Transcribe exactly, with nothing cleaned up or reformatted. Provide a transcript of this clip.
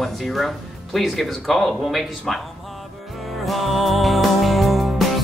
One zero. Please give us a call. We'll make you smile. Harbor Homes.